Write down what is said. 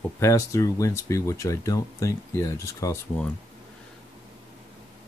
We'll pass through Winceby, which I don't think, yeah, it just costs 1.